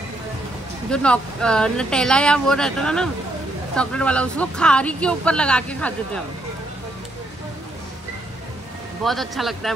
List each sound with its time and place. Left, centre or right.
0.8 s speech: centre
9.0 s speech: centre